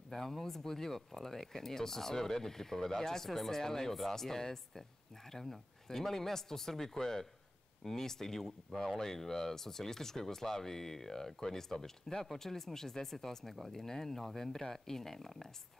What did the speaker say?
Veoma uzbudljivo, pola veka nije malo. To su sve vredni pripovedači sa kojima smo mi odrastali. Jeste, naravno. Ima li mesto u Srbiji koje niste, ili u onoj socijalističkoj Jugoslaviji koje niste obišli? Da, počeli smo 68. godine, novembra, i nema mesta.